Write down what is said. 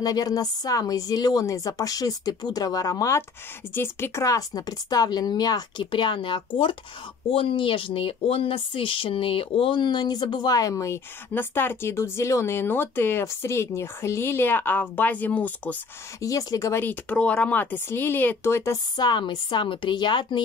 Наверное, самый зеленый запашистый пудровый аромат. Здесь прекрасно представлен мягкий пряный аккорд. Он нежный, он насыщенный, он незабываемый. На старте идут зеленые ноты, в средних лилия, а в базе мускус. Если говорить про ароматы с лилией, то это самый-самый приятный.